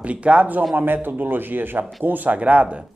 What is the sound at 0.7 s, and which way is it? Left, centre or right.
Speech, right.